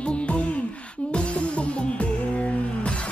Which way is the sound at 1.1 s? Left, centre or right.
Left.